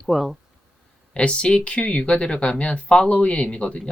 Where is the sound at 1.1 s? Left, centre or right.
Left.